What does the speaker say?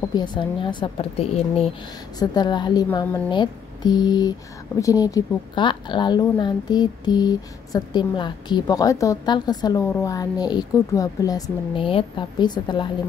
Biasanya seperti ini. Setelah 5 menit di apa jenis dibuka, lalu nanti di steam lagi. Pokoknya total keseluruhannya itu 12 menit, tapi setelah 5